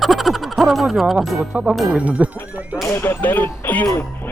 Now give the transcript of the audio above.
할아버지 와가지고 쳐다보고 있는데. 나는 뒤에.